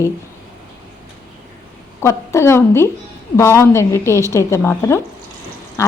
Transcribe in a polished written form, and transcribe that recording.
కొత్తగా ఉంది, బాగుందండి టేస్ట్ అయితే మాత్రం.